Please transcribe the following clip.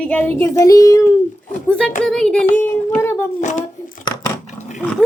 Gel gezelim. Uzaklara gidelim arabamla.